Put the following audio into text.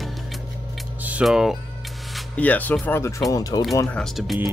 So yeah, so far the Troll and Toad one has to be